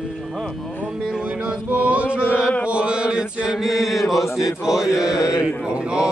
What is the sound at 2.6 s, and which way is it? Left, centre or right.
Chant, right.